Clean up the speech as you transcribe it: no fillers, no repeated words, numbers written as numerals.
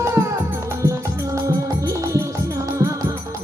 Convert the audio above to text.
Krishna Krishna.